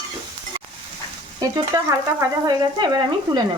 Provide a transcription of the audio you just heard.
এঁচোড়টা হালকা ভাজা হয়ে গেছে, এবার আমি তুলে নেব।